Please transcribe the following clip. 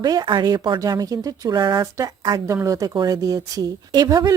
আর এ পর্যায়ে আমি কিন্তু চুলার আঁচটা একদম লোতে করে দিয়েছি। এভাবে।